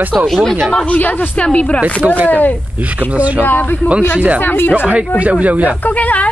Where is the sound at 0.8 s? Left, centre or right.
Left.